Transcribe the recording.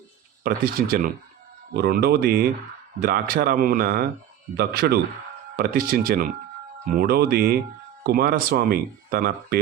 ప్రతిష్ఠించెను. రెండవది ద్రాక్షారామమున దక్షుడు ప్రతిష్ఠించెను. మూడవది కుమారస్వామి తన